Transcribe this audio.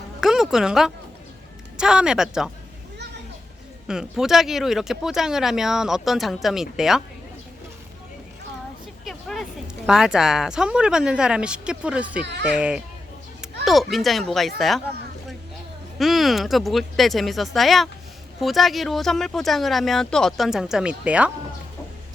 끈 묶는 거? 처음 해봤죠? 응, 보자기로 이렇게 포장을 하면 어떤 장점이 있대요? 쉽게 풀릴 수 있대요. 맞아. 선물을 받는 사람이 쉽게 풀을 수 있대. 또 민정이 뭐가 있어요? 묶을 때. 그 묶을 때 재밌었어요? 보자기로 선물 포장을 하면 또 어떤 장점이 있대요?